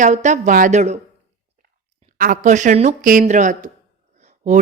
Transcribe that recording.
આવતા વાદળો આકર્ષણનું કેન્દ્ર હતું.